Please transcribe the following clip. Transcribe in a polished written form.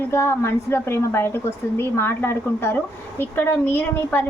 మనసులో ప్రేమ బయటకు వస్తుంది, మాట్లాడుకుంటారు. ఇక్కడ మీరు మీ పని.